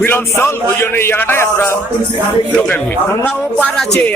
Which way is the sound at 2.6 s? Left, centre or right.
Left.